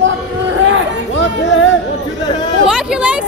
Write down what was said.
Walk your legs.